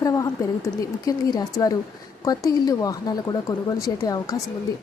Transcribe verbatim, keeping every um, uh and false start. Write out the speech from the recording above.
ప్రవాహం పెరుగుతుంది. ముఖ్యంగా ఈ రాశివారు కొత్త ఇల్లు, వాహనాలు కూడా కొనుగోలు చేసే అవకాశం ఉంది.